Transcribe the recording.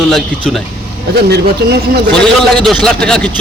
লাগে কিচ্ছু নাই। আচ্ছা, নির্বাচনের সময় কলেজের লাগে 10 লাখ টাকা কিচ্ছু।